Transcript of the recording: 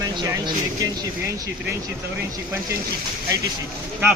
80, 80, 81, 82, 83, 84, 85, ITC.